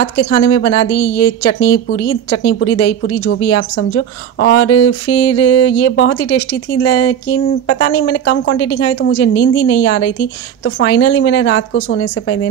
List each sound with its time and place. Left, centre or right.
0.0 s speech: left
11.7 s a woman's voice: left